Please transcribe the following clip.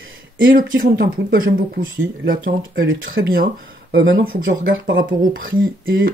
Et le petit fond de teint poudre, bah, j'aime beaucoup aussi. La teinte, elle est très bien. Maintenant, il faut que je regarde par rapport au prix et